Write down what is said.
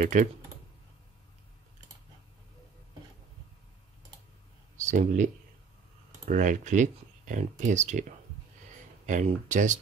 Simply right click and paste here, and just